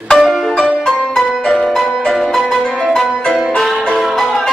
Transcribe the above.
(no speech)